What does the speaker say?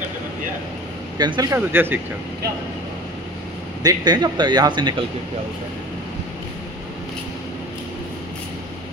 Cancel कर दो जैसी इच्छा। देखते हैं जब तक यहाँ से निकल के क्या होता है।